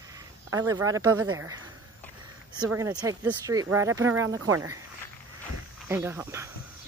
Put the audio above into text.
I live right up over there. So we're going to take this street right up and around the corner and go home.